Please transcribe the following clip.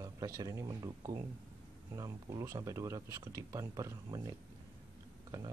Flasher ini mendukung 60-200 kedipan per menit karena